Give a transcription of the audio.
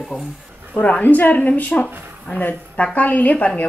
ஒரு 5-6 நிமிஷம் அந்த தக்காளியிலே பாருங்க.